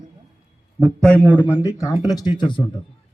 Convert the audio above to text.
33 మంది complex teachers ఉంటారు.